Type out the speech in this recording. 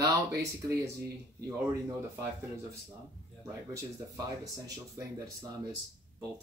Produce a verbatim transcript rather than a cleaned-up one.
Now, basically, as you, you already know the five pillars of Islam, Yeah. right? Which is the five essential thing that Islam is built.